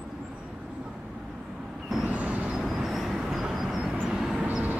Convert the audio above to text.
(no speech)